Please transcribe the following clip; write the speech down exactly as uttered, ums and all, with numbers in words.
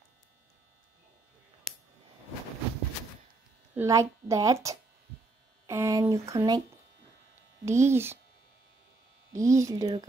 Like that, and you connect these, these little